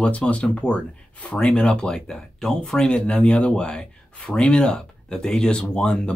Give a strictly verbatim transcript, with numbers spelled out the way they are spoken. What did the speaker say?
What's most important. Frame it up like that. Don't frame it in any other way. Frame it up that they just won the